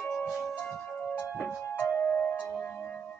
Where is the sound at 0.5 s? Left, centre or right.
Centre.